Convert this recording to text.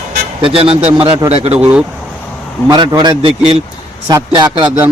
त्याच्यानंतर मराठवाड्याकडे वळू. मराठवाड्यात देखील 7 ते 11.